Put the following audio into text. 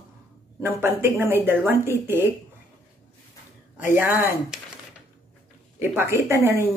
Ng pantig na may dalawang titik. Ayan. Ipakita na ninyo.